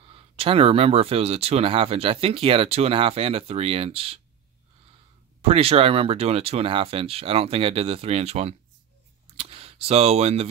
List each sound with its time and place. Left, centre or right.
0.1 s speech: right
5.4 s speech: right